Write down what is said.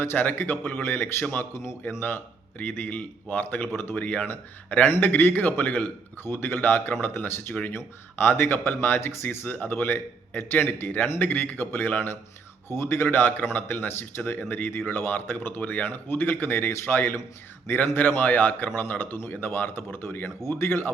ചരക്ക് കപ്പലുകളെ ലക്ഷ്യമാക്കുന്നു എന്ന രീതിയിൽ വാർത്തകൾ പുറത്തു വരികയാണ്. 2 ഗ്രീക്ക് കപ്പലുകൾ ഹൂതികളുടെ ആക്രമണത്തിൽ നശിച്ചു കഴിഞ്ഞു. ആദ്യ കപ്പൽ മാജിക് സീസ്, അതുപോലെ എറ്റേണിറ്റി, 2 ഗ്രീക്ക് കപ്പലുകളാണ് ഹൂതികളുടെ ആക്രമണത്തിൽ നശിച്ചത് എന്ന രീതിയിലുള്ള വാർത്തകൾ പുറത്തു വരികയാണ്. ഹൂതികൾക്ക് നേരെ ഇസ്രായേലും നിരന്തരമായ ആക്രമണം നടത്തുന്നു എന്ന വാർത്ത പുറത്തു വരികയാണ്. ഹൂതികൾ